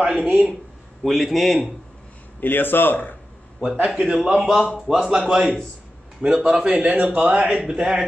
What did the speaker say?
اليمين والاثنين اليسار، واتاكد اللمبة واصله كويس من الطرفين، لأن القواعد بتاعه.